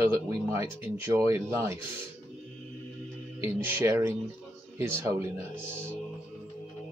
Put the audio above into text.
that we might enjoy life in sharing his holiness.